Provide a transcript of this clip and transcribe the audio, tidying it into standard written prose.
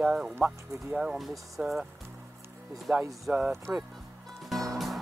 Or much video on this day's trip.